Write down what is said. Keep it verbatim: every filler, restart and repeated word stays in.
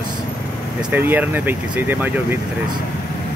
Este viernes veintiséis de mayo de dos mil veintitrés.